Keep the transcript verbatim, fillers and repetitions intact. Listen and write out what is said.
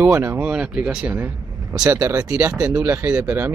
Muy buena, muy buena explicación, ¿eh? O sea, te retiraste en Douglas Haig de Pergamino.